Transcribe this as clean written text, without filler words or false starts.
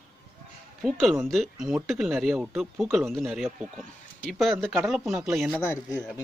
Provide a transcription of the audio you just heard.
பூக்கள் வந்து மொட்டுக்கள் நிறையா விட்டு பூக்கள் வந்து நிறையா பூக்கும். இப்போ அந்த கடலை புண்ணாக்கில் என்ன தான் இருக்குது அப்படின்னு.